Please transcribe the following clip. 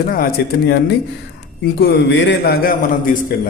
ఆ చైతన్యాన్ని ఇంకో వేరేలాగా మనం తీసుకెళ్ళాలి.